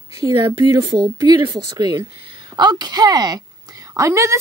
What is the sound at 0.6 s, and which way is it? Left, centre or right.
A woman's voice, right.